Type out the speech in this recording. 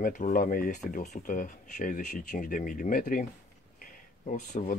Diametrul lamei este de 165 de milimetri. O să vă